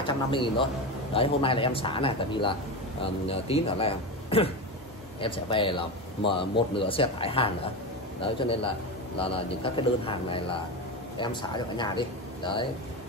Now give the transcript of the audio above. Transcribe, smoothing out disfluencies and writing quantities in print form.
350.000 thôi. Đấy, hôm nay là em xả này, tại vì là tí nữa là em sẽ về là mở một nửa xe tải hàng nữa. Đấy, cho nên là những các cái đơn hàng này là em xả cho cả nhà đi. Đấy.